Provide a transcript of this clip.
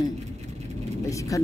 멕시칸.